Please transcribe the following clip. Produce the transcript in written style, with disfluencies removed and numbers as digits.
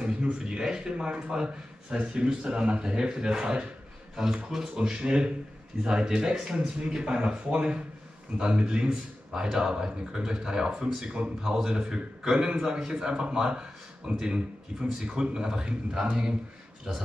Nämlich nur für die rechte in meinem Fall. Das heißt, hier müsst ihr dann nach der Hälfte der Zeit ganz kurz und schnell die Seite wechseln, das linke Bein nach vorne und dann mit links weiterarbeiten. Ihr könnt euch da ja auch 5 Sekunden Pause dafür gönnen, sage ich jetzt einfach mal, und die 5 Sekunden einfach hinten dranhängen, sodass ihr